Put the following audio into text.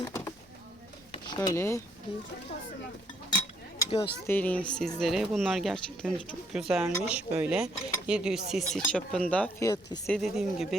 Şöyle bir göstereyim sizlere. Bunlar gerçekten çok güzelmiş. Böyle 700 cc çapında. Fiyatı ise dediğim gibi.